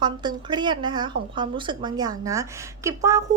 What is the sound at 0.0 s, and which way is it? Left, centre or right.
A woman's voice, centre.